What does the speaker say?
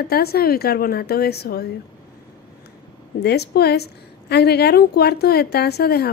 Taza de bicarbonato de sodio. Después, agregar un cuarto de taza de jabón.